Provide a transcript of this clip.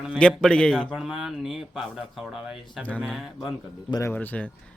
Gap પડી ગઈ. ગાભણમાં ની પાવડર ખવડાવવા એ હિસાબે મેં બંધ કરી દીધું. બરાબર છે.